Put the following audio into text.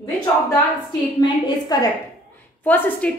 Which of the statement is correct? First statement.